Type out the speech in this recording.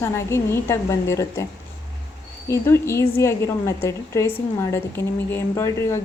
ಚೆನ್ನಾಗಿ ನೀಟಾಗಿ ಬಂದಿರುತ್ತೆ. ಇದು ಈಸಿಯಾಗಿರೋ ಮೆಥಡ್ ಟ್ರೇಸಿಂಗ್ ಮಾಡೋದಕ್ಕೆ. ನಿಮಗೆ ಎಂಬ್ರಾಯ್ಡ್ರಿ.